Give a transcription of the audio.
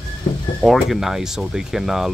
Organized so they can